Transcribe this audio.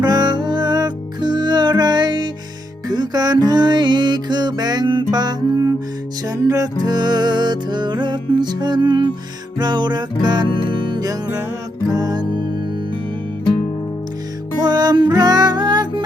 รักคืออะไร คือการให้คือแบ่งปัน ฉันรักเธอ เธอรักฉัน เรารักกันยังรักกัน ความรัก